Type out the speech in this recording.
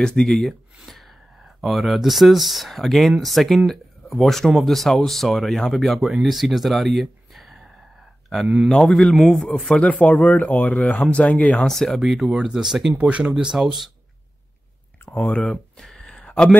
दी गई है। और this is again second washroom of this house और यहाँ पे भी आपको इंग्लिश सीट नज़र आ रही है। And now we will move further forward और हम जाएंगे यहाँ से अभी towards the second portion of this house। और अब मैं